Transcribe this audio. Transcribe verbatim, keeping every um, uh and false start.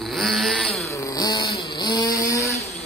(no speech)